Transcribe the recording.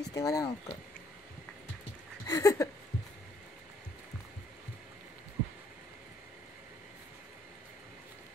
してごらん、奥。